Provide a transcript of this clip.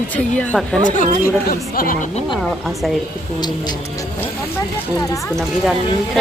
పక్కనే పూలు కూడా తీసుకున్నాము. ఆ సైడ్కి పూలు ఉన్నాయన్నమాట. పూలు తీసుకున్నాం. ఇదంతా.